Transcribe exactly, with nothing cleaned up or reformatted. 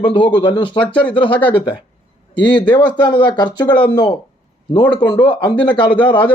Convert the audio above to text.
ಬಂದು ಹೋಗೋದು. ಅಲ್ಲಿ ಒಂದು ಸ್ಟ್ರಕ್ಚರ್ ಇದ್ದರೆ ಸಾಕಾಗುತ್ತೆ. ಈ ದೇವಸ್ಥಾನದ ಖರ್ಚುಗಳನ್ನು ನೋಡಿಕೊಂಡು ಅಂದಿನ ಕಾಲದ ರಾಜ.